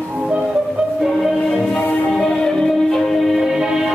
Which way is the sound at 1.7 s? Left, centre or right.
Left.